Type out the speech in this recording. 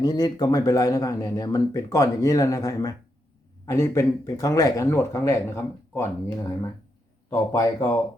นิดๆ ก็ไม่เป็นไรนะครับ เนี่ย มันเป็นก้อนอย่างนี้แล้วนะครับ เห็นไหม อันนี้เป็นครั้งแรกนะ นวดครั้งแรกนะครับ ก้อนอย่างนี้นะ เห็นไหม ต่อไปก็